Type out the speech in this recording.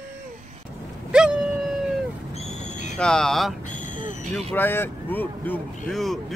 뿅! 자, 뉴 브라이언, 뉴.